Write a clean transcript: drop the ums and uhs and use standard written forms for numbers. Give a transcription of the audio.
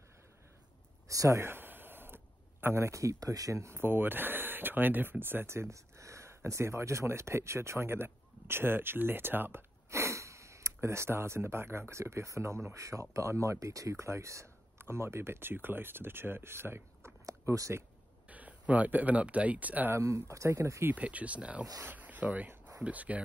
So I'm going to keep pushing forward, trying different settings, and see if I just want this picture, try and get the church lit up with the stars in the background, because it would be a phenomenal shot. But I might be too close. I might be a bit too close to the church, so we'll see. Right, bit of an update. I've taken a few pictures now. Sorry, a bit scary.